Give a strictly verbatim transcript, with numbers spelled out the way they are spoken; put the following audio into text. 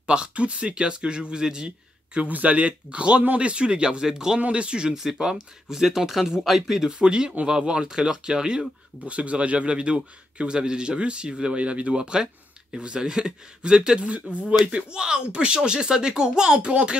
Par toutes ces cases que je vous ai dit, que vous allez être grandement déçus, les gars. Vous êtes grandement déçus, je ne sais pas. Vous êtes en train de vous hyper de folie. On va avoir le trailer qui arrive. Pour ceux que vous aurez déjà vu la vidéo, que vous avez déjà vu, si vous voyez la vidéo après. Et vous allez, vous allez peut-être vous, vous hyper. Waouh, on peut changer sa déco. Waouh, on peut rentrer.